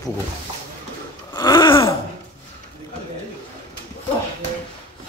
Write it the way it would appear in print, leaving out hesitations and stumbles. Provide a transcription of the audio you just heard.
보고.